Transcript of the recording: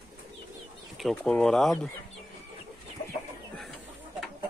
Aqui é o colorado.